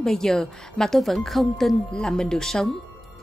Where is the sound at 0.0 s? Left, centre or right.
Centre.